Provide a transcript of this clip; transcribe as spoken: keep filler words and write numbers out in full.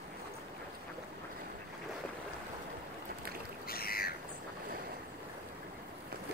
(no speech)